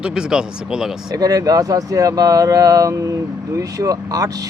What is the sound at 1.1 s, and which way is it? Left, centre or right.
Speech, right.